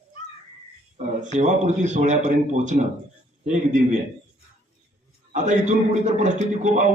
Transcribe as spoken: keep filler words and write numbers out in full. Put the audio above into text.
सेवापूर्ती सोहळ्यापर्यंत पोहोचणं हे एक दिव्य आहे. आता इथून पुढे तर परिस्थिती खूप.